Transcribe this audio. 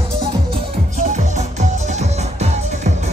(no speech)